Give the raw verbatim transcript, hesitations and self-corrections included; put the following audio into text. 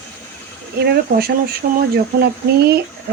এভাবে কষানোর সময় যখন আপনি